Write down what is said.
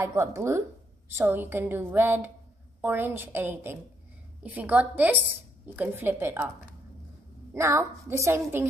I got blue, so you can do red, orange, anything. If you got this, you can flip it up. Now, the same thing.